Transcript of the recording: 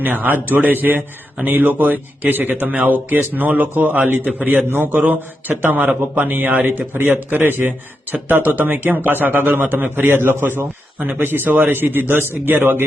હાથ જોડે છે અને એ લોકો કહે છે કે તમે આવો કેસ ન લખો, આ રીતે ફરિયાદ ન કરો. છતાં મારા પપ્પાની આ રીતે ફરિયાદ કરે છે, છતાં તો તમે કેમ કાચા કાગળમાં તમે ફરિયાદ લખો છો? અને પછી સવારે સીધી 10-11 વાગે.